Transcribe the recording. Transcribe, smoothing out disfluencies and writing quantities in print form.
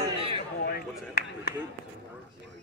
What's that? Recruit?